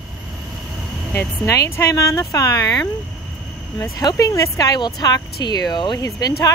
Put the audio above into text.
It's nighttime on the farm. I was hoping this guy will talk to you. He's been talking.